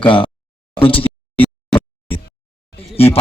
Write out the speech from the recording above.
నుంచి ఈ.